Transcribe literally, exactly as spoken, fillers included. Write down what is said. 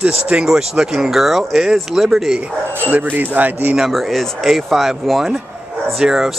Distinguished looking girl is Liberty. Liberty's I D number is A five one zero.